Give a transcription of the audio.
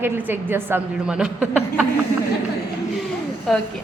Check చేస్తాం చూడు మనం. ఓకే.